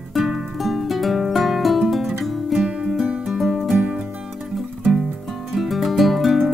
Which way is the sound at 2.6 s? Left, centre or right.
Right.